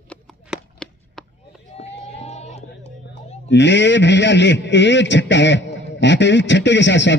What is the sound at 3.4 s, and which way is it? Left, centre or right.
A man's voice, left.